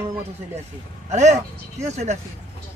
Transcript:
মতো চলে আসি। আরে কি চলে আসি।